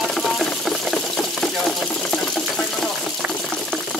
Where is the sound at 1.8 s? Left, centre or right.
Centre.